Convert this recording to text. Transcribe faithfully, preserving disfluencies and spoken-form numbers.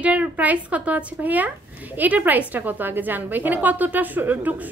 এটার প্রাইস কত আছে ভাইয়া? এটার প্রাইসটা কত আগে জানবো। এখানে কতটা টুক।